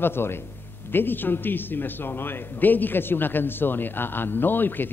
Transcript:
Salvatore, tantissime sono, ecco. Dedicaci una canzone a noi che ti